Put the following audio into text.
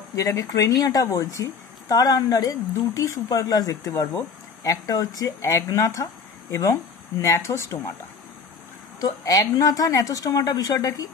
যেটাকে ক্রেনিয়াটা বলছি, তার আন্ডারে দুটি সুপার ক্লাস দেখতে পারবো, একটা হচ্ছে অ্যাগনাথা এবং ন্যাথোস্টোমাটা। তো অ্যাগনাথা ন্যাথোস্টোমাটা বিষয়টা কি?